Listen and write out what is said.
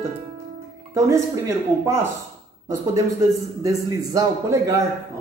Então, nesse primeiro compasso, nós podemos deslizar o polegar.